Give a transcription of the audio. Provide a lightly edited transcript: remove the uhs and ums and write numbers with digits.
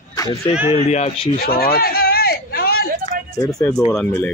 फिर से खेल दिया अच्छी शॉट, फिर से 2 रन मिलेगा।